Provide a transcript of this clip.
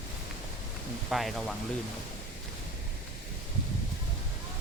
มีป้ายระวังลื่นครับ